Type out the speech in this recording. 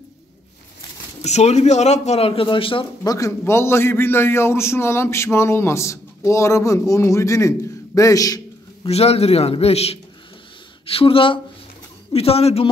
Soylu bir Arap var arkadaşlar. Bakın vallahi billahi yavrusunu alan pişman olmaz. O Arap'ın, o Nuhidi'nin 5. Güzeldir yani 5. Şurada bir tane duman.